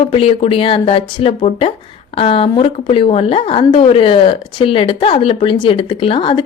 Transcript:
பிழியக்கூடிய அந்த அச்சில் போட்டு முறுக்கு புளிவோம்ல, அந்த ஒரு சில்லு எடுத்து அதில் புழிஞ்சு எடுத்துக்கலாம்.